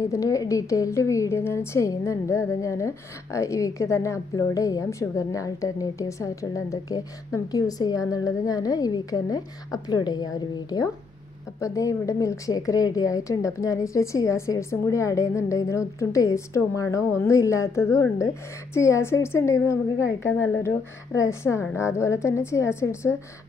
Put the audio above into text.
ഇതിന് detailed video ഞാൻ ചെയ്യുന്നുണ്ട്. അത് ഞാൻ ഈ വീക്ക് തന്നെ അപ്ലോഡ് ചെയ്യാം. ഷുഗറിന് ആൾട്ടർനേറ്റീവ്സ് ആയിട്ടുള്ള എന്തൊക്കെ നമുക്ക് യൂസ് ചെയ്യാമെന്നുള്ളത് ഞാൻ ഈ വീക്ക് തന്നെ അപ്ലോഡ് ചെയ്യാം ഒരു വീഡിയോ. അപ്പോൾ അതേ ഇവിടെ milk shake ready ആയിട്ടുണ്ട്. അപ്പോൾ ഞാൻ ഇച്ചിരി ചിയാ സീഡ്സും കൂടി ആഡ് ചെയ്യുന്നുണ്ട്. ഇതിനൊട്ടും ടേസ്റ്റോ മണമോ ഒന്നും ഇല്ലാത്തതും കൊണ്ട് ചിയാ സീഡ്സ് ഉണ്ടെങ്കിൽ നമുക്ക് കഴിക്കാൻ നല്ലൊരു രസമാണ്. അതുപോലെ തന്നെ ചിയാ സീഡ്സ്.